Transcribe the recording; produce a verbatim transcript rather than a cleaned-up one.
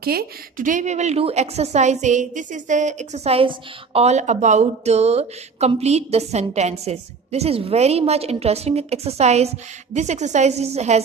Okay, today we will do exercise A. This is the exercise all about the complete the sentences. This is very much interesting exercise. This exercise is, has